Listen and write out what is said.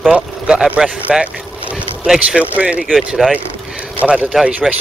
Spot, got our breath back. Legs feel pretty good today. I've had a day's rest.